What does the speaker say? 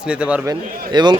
নিতে পারবেন এবং।